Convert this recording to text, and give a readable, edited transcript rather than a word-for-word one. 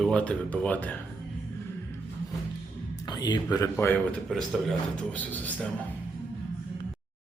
Вибивати, вибивати і перепаювати, переставляти ту всю систему.